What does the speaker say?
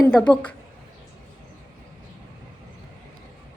In the book.